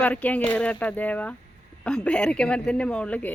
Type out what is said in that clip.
പറിക്കാൻ കയറുക കേട്ടോ ദേവ. പേരക്ക മരത്തിന്റെ മുകളിൽ.